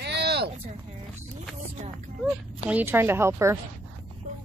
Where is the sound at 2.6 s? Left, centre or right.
Centre.